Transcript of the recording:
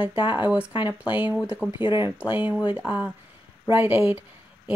Like that. I was kind of playing with the computer and playing with RiteAid.